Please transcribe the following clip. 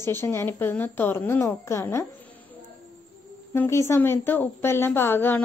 ശേഷം ഞാനിപ്പോൾ ഇതൊന്ന് തുറന്ന് നോക്കുകയാണ്. നമുക്ക് ഈ സമയത്ത് ഉപ്പെല്ലാം പാകമാണോ.